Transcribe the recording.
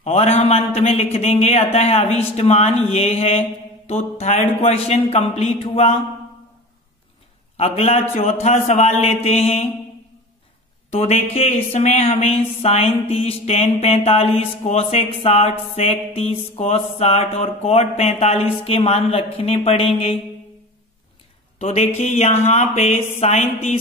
और हम अंत में लिख देंगे अतः अभीष्ट मान ये है। तो third question complete हुआ। अगला चौथा सवाल लेते हैं। तो देखिए इसमें हमें साइन 30, tan 45, cosec 60, सेक 30, कॉस 60 और कॉट 45 के मान रखने पड़ेंगे। तो देखिए यहाँ पे साइन 30।